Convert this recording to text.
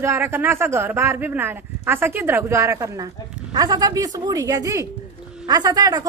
गुजारा करना, असा घर बार भी बनाना, असा किधर गुजारा करना? असा तो 20 बूढ़ी गया जी, असा तो।